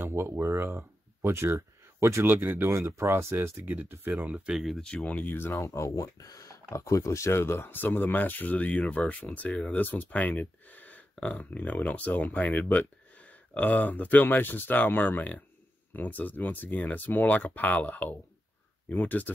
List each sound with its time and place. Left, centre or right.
0.0 s speech: right
2.7 s speech: right
3.1 s speech: right
4.6 s speech: centre
4.8 s speech: centre
5.2 s speech: left
5.6 s speech: left